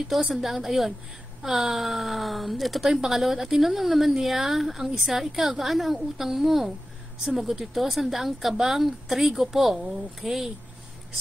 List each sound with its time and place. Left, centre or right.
0.1 s speech: centre